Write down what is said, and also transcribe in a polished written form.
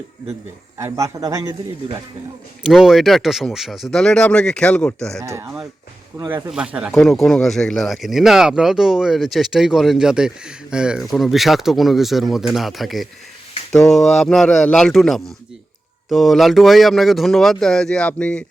ঢুকবে, আর বাসাটা ভেঙে দিলে ইঁদুর আসবে না। ও, এটা একটা সমস্যা আছে, তাহলে এটা আপনাকে খেয়াল করতে হয় তো। হ্যাঁ, আমার কোনো গাছে বাসা রাখে কোনো কোনো গাছে এগুলো রাখেনি না। আপনারা তো এটা চেষ্টাই করেন যাতে কোনো বিষাক্ত কোনো কিছু এর মধ্যে না থাকে। তো আপনার লালটু নাম? জি। তো লালটু ভাই, আপনাকে ধন্যবাদ যে আপনি।